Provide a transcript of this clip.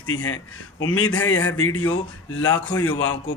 हैं। उम्मीद है यह वीडियो लाखों युवाओं को।